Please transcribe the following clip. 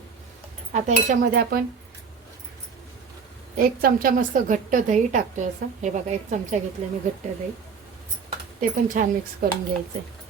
आता याच्यामध्ये आपण एक चमचा मस्त घट्ट दही टाकतोय असं. हे बघा, एक चमचा घेतलं मी घट्ट दही, ते पण छान मिक्स करून घ्यायचं आहे.